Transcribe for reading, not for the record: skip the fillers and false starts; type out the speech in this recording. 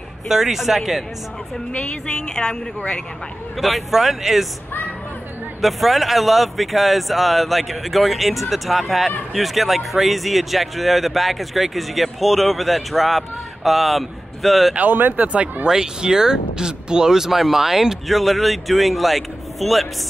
30 seconds. It's amazing, and I'm gonna go right again. Bye. The front I love because like going into the top hat, you just get like crazy ejector there. The back is great because you get pulled over that drop. The element that's like right here just blows my mind. You're literally doing like flips.